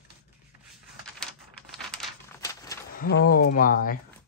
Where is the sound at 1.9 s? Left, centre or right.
Centre.